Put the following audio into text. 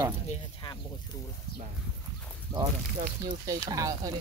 នេះឆាបមុខស្រួល បាទ ដល់ យកភ្ញៀវខ្ចីប្រើ។